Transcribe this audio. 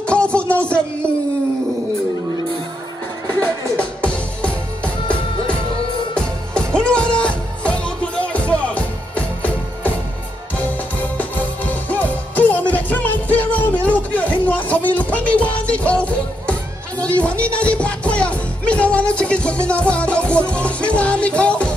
Cow foot now say moo. Ready. Ready now. Who know that? Salute to the dancehall. Two of me make me man fear how me look. Yeah. Him know so me look when me want the cow. I know the one in the pot fire. Me no want no chicken, but me no want no goat. Me want me cow.